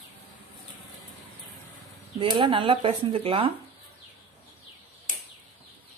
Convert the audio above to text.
இதையெல்லாம் நல்லா பிசைஞ்சுக்கலாம்.